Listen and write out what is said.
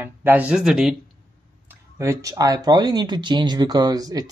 That's just the date, which I probably need to change because it's